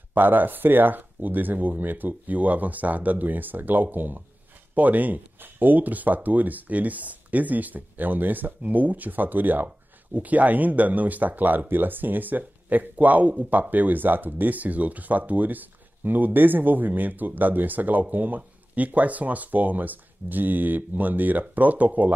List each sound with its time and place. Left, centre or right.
0.1 s speech: right